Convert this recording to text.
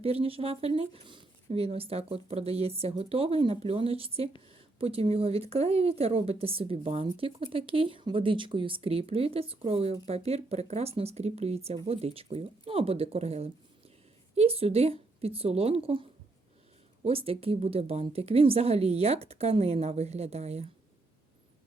Ніж вафельний. Він ось так от продається готовий на пленочці. Потім його відклеюєте, робите собі бантик отакий, водичкою скріплюєте, цукровий папір прекрасно скріплюється водичкою, ну або декоргелем. І сюди під солонку ось такий буде бантик. Він взагалі як тканина виглядає.